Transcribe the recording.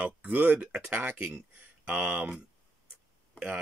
Good attacking.